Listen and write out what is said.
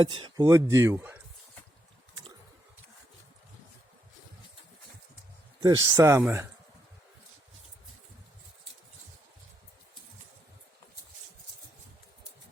Плодів. Те ж саме.